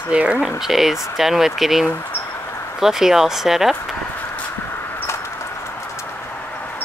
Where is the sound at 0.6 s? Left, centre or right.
Centre.